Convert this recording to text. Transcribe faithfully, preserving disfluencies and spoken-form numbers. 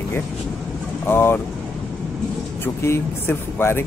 और चूँकि सिर्फ वायरिंग।